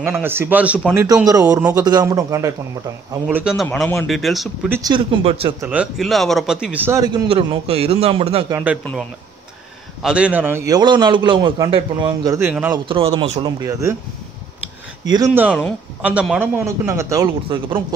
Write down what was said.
நாங்கள் சிபாரிசு பண்ணிட்டோங்கிற ஒரு நோக்கத்துக்காக மட்டும் கான்டாக்ட் பண்ண மாட்டாங்க. அவங்களுக்கு அந்த மணமகன் டீட்டெயில்ஸ் பிடிச்சிருக்கும் பட்சத்தில் இல்லை அவரை பற்றி விசாரிக்கணுங்கிற நோக்கம் இருந்தால் மட்டும்தான் கான்டாக்ட் பண்ணுவாங்க. அதே நேரம் எவ்வளோ நாளுக்குள்ளே அவங்க கான்டாக்ட் பண்ணுவாங்கிறது எங்களால் உத்தரவாதமாக சொல்ல முடியாது. இருந்தாலும் அந்த மணமகனுக்கு நாங்கள் தகவல் கொடுத்ததுக்கப்புறம்.